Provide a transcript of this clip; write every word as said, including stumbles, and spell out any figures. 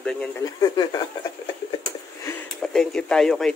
Ganyan talaga. Pa-thank you tayo kay